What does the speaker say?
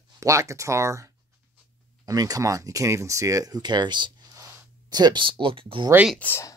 Black guitar. I mean, come on. You can't even see it. Who cares? Tips look great.